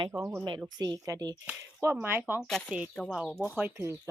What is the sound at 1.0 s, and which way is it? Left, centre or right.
Speech, right.